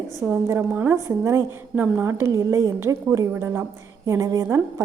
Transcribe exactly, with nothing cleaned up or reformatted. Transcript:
சுதந்திரமான சிந்தனை நம் நாட்டில் இல்லை என்றே கூறிவிடலாம். எனவேதான்.